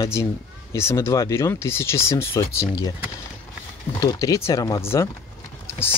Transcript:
Один, если мы два берем, 1700 тенге. То третий аромат за